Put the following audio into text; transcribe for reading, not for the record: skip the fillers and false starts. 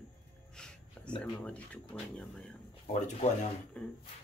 Nasema walichukua nyama yangu. Walichukua nyama.